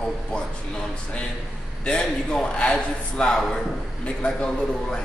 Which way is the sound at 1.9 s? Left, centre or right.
Centre.